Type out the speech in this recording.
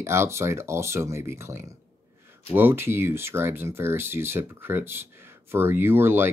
Outside also may be clean. Woe to you, scribes and Pharisees, hypocrites, for you are like